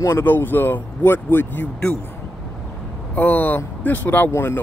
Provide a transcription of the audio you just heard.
One of those, what would you do? This is what I want to know.